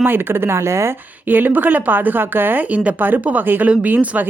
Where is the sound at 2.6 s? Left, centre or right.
Right.